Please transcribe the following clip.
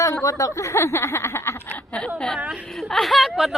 กลัวตก กลัวตก.